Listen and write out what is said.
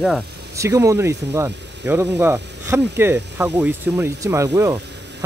지금 오늘 이 순간 여러분과 함께 하고 있음을 잊지 말고요.